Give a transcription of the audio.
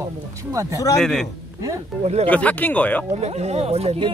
친구한테. 네네. 이거 삭힌 거예요? 원래, 예, 원래.